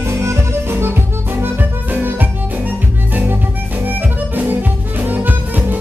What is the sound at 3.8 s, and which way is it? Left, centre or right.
Harmonica, right.